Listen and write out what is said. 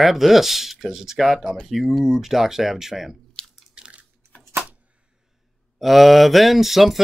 Grab this, because it's got, I'm a huge Doc Savage fan. Then something.